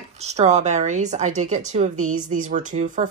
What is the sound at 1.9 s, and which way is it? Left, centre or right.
Speech, right.